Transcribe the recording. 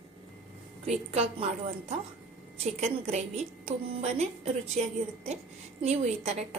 ಕ್ವಿಕ್ಕಾಗಿ ಮಾಡುವಂಥ chicken gravy ತುಂಬಾ ರುಚಿಯಾಗಿರುತ್ತೆ. ನೀವು ಈ ಥರ.